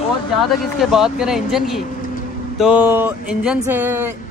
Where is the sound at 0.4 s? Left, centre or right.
Centre.